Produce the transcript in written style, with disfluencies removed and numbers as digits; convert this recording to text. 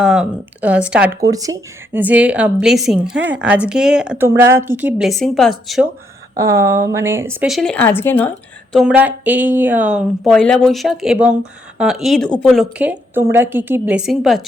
Start করছি যে blessing. হ্যাঁ, আজকে তোমরা কি কি ব্লেসিং পাচ্ছ, মানে স্পেশালি আজকে নয়, তোমরা এই পয়লা বৈশাখ এবং ঈদ উপলক্ষে তোমরা কি কি ব্লেসিং পাচ্ছ।